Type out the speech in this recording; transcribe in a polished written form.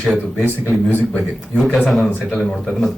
ಆಯ್ತು basically music ಬಗ್ಗೆ. ಇವ್ರ ಕೆಲಸ ನಾನು ಸೆಟಲ್ಲಿ ನೋಡ್ತಾ ಇದ್ದೆ. ಮತ್ತು.